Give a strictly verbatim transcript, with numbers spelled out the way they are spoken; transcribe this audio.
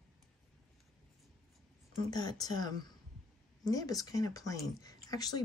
That um, nib is kind of plain. Actually,